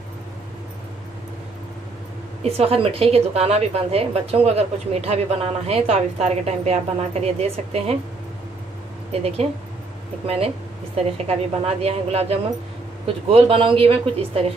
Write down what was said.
इस वक्त मिठाई की दुकाना भी बंद है, बच्चों को अगर कुछ मीठा भी बनाना है तो आप इफ्तार के टाइम पे आप बना कर ये दे सकते हैं। ये देखिए, एक मैंने इस तरीके का भी बना दिया है गुलाब जामुन। कुछ गोल बनाऊंगी मैं, कुछ इस तरीके।